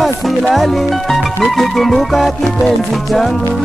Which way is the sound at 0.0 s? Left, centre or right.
Centre.